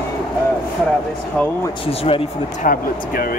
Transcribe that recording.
Cut out this hole, which is ready for the tablet to go